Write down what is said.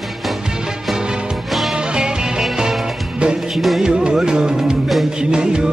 Bekliyorum, bekliyorum.